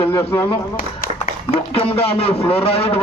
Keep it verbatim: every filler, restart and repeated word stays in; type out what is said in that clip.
తెలియజేస్తున్నాను. ముఖ్యంగా మీ ఫ్లోరైడ్.